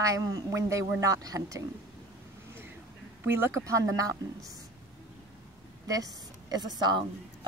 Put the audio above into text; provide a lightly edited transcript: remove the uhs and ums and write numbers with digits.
Time when they were not hunting. We look upon the mountains. This is a song.